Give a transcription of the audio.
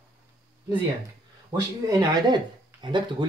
مزيان. واش Un عدد؟ عندك تقول.